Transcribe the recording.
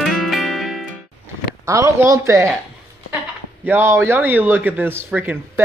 I don't want that. Y'all need to look at this freaking